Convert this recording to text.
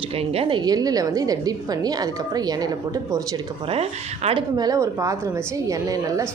இருக்கேன். இந்த எள்ளில் வந்து இதை டிப் பண்ணி அதுக்கப்புறம் எண்ணெயில் போட்டு பொரிச்சு எடுக்க போகிறேன். அடுப்பு மேலே ஒரு பாத்திரம் வச்சு எண்ணெய் நல்லா.